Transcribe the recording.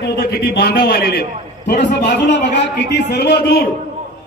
नव्हतं किती बांधव आलेले आहेत. थोडस बाजूला बघा, किती सर्व दूर.